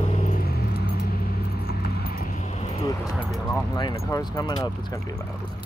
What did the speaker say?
Ooh, there's gonna be a long lane of cars coming up. It's gonna be loud.